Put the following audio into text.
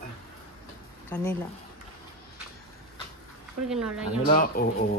Canela. Porque no lo Canela o.